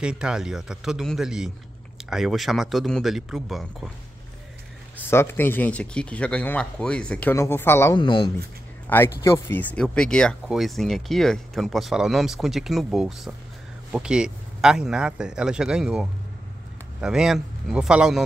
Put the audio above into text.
Quem tá ali, ó, tá todo mundo ali. Aí eu vou chamar todo mundo ali pro banco, ó. Só que tem gente aqui que já ganhou uma coisa que eu não vou falar o nome. Aí o que que eu fiz? Eu peguei a coisinha aqui, ó, que eu não posso falar o nome, escondi aqui no bolso. Porque a Renata, ela já ganhou. Tá vendo? Não vou falar o nome.